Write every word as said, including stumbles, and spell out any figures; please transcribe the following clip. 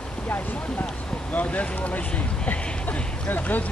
Yeah, No, that's all I see. That's